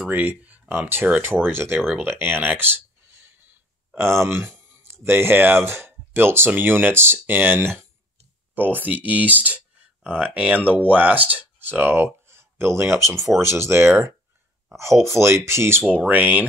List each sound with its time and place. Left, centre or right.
0.0 s speech: right
1.9 s a sound: right
5.0 s speech: right
16.1 s speech: right